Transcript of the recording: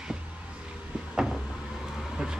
Looks